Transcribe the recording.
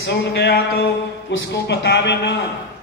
सुन गया तो उसको बतावे ना।